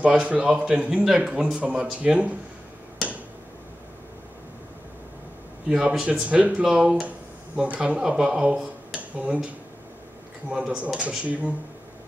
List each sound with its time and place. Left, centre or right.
0.0 s speech: centre
5.7 s speech: centre
10.5 s speech: centre